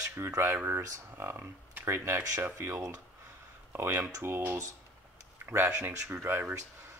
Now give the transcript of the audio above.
Screwdrivers, Great Neck, Sheffield, OEM tools, rationing screwdrivers.